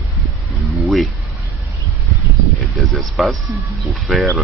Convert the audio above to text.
Louer des espaces pour faire.